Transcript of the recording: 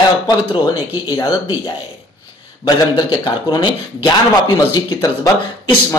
और पवित्र होने की इजाजत दी जाए। बजरंग दल के कारकुनों ने ज्ञानवापी मस्जिद की तर्ज पर इस।